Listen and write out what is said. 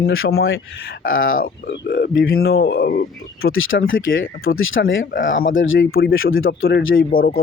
বিভিন্ন সময় বিভিন্ন প্রতিষ্ঠান থেকে প্রতিষ্ঠানে আমাদের যেই পরিবেশ অধিদপ্তরের যেই বড়।